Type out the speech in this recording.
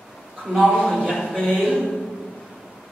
ក្នុងរយៈពេល។